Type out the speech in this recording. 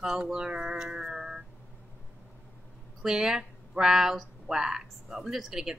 Color Clear Brows Wax. So I'm just going to give